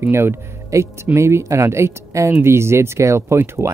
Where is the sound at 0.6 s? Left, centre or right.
Right.